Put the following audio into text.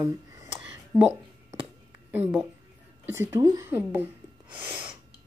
Bon, c'est tout. Bon.